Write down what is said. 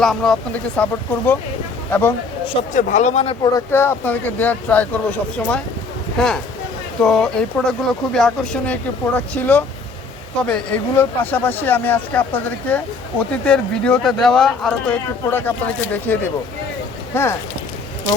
আমরা আপনাদেরকে সাপোর্ট করব এবং সবচেয়ে ভালো মানের প্রোডাক্টটা আপনাদেরকে দেওয়ার ট্রাই করব সবসময়। হ্যাঁ, তো এই প্রোডাক্টগুলো খুবই আকর্ষণীয় একটি প্রোডাক্ট ছিল। তবে এগুলোর পাশাপাশি আমি আজকে আপনাদেরকে অতীতের ভিডিওতে দেওয়া আরও কয়েকটি প্রোডাক্ট আপনাদেরকে দেখিয়ে দেব। হ্যাঁ, তো।